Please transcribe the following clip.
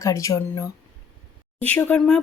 জন্য। বিশ্বকর্মা।